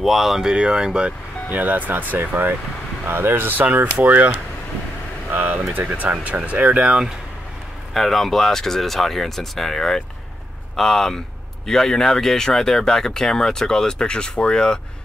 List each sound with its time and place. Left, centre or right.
0.0 s speech: centre
1.5 s speech: right
3.6 s speech: right
7.9 s speech: centre